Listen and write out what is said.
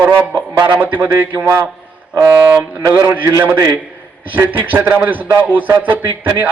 परवा बारामतीमध्ये किंवा नगर जिल्ह्यामध्ये शेती क्षेत्रामध्ये सुद्धा ऊसाचं पीक त्यांनी.